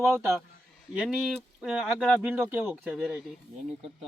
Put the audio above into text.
વાવતા એની આગળ આ ભીંડો કેવો છે વેરાયટી? એની કરતાં.